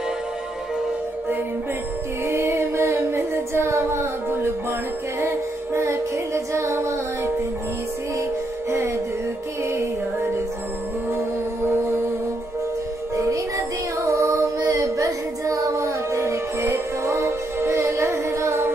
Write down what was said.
तेरी मिट्टी में मिल जावा, गुल बन के मैं खिल जावा, इतनी सी है दिल की आरज़ू। तेरी नदियों में बह जावा, तेरे खेतों में लहरावा।